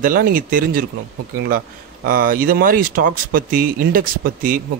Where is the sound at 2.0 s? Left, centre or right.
Right.